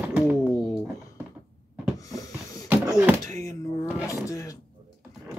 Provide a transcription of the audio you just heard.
Oh. Oh, Tayan reversed it.